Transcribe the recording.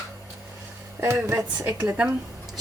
Evet, ekledim.